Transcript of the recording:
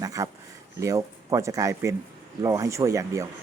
นะครับแล้วก็จะกลายเป็นรอให้ช่วยอย่างเดียว